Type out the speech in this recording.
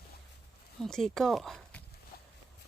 บางทีก็